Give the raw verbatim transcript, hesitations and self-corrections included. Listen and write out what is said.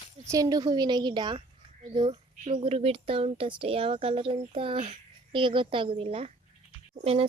ಚೆಂಡು ಹೂವಿನ ಗಿಡ, ಅದು ಮುಗುರು ಬಿಡ್ತಾ ಉಂಟಷ್ಟೇ, ಯಾವ ಕಲರ್ ಅಂತ ಈಗ ಗೊತ್ತಾಗುದಿಲ್ಲ. ಮೆಣಸು.